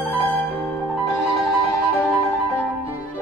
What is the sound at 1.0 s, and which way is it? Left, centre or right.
Music, left.